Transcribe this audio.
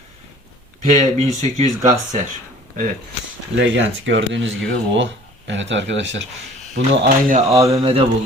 P1800 Gasser. Evet. Legend gördüğünüz gibi bu. Evet arkadaşlar. Bunu aynı AVM'de buldum.